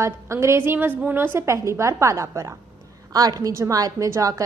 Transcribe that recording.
अंग्रेज़ी मजमूनों से पहली बार पाला पड़ा। 8वीं जमात में जाकर।